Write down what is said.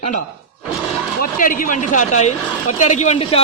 കണ്ടോ, ഒറ്റയടിക്ക് വണ്ടി സ്റ്റാർട്ടായി. ഒറ്റയടിക്ക് വണ്ടി.